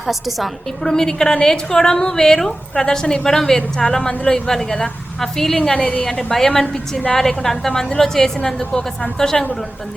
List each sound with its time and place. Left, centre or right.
0.1 s a woman's voice: centre
0.9 s a woman's voice: centre
5.7 s a woman's voice: left
6.3 s a woman's voice: centre